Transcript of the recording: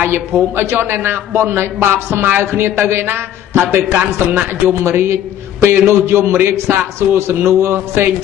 យភូមិ។ ឲ្យចុះអ្នកណាបុណ្យហើយបាបស្មើគ្នាទៅឯណា? ថាទៅកាន់សំណាក់យមរាជ។ ពេលនោះយមរាជសាកសួរសំណួរផ្សេង។